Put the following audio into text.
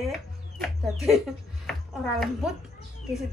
Dadi ora lembut. Di.